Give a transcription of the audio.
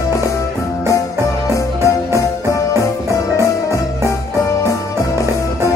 (no speech)